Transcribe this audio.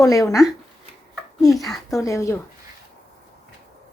เร็วนะ นี่ค่ะโตเร็วอยู่